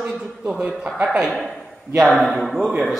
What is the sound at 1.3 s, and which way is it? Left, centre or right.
A man's voice, centre.